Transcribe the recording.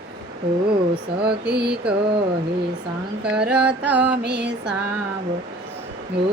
ઓ સખી કહે શંકર તમે સાંભળો.